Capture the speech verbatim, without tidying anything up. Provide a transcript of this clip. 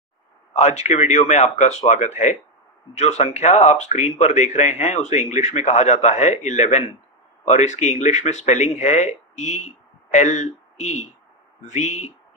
आज के वीडियो में आपका स्वागत है। जो संख्या आप स्क्रीन पर देख रहे हैं उसे इंग्लिश में कहा जाता है इलेवन और इसकी इंग्लिश में स्पेलिंग है E L E V.